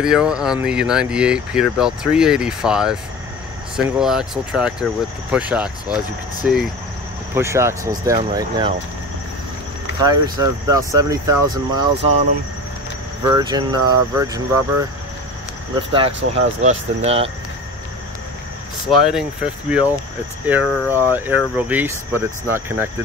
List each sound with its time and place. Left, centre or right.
0.0 s speech: centre
10.0 s speech: centre
13.2 s speech: centre
15.7 s speech: centre
18.9 s speech: centre